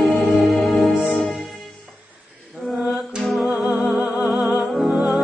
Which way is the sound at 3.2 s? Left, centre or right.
Centre.